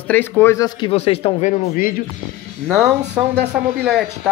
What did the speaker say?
Três coisas que vocês estão vendo no vídeo não são dessa mobilete, tá?